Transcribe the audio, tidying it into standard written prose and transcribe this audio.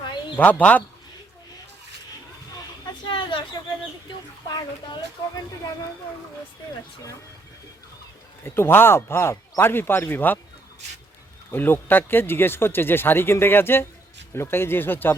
ভাব ভাব। আচ্ছা দর্শকরা যদি কেউ পারো তাহলে কমেন্টে জানাও তো, আমি বুঝতেই পারছি না। একটু ভাব ভাব, পারবি পারবি, ভাব। ওই লোকটাকে জিজ্ঞেস করছে যে শাড়ি কিনতে গেছে, ওই লোকটাকে জিজ্ঞেস করছে।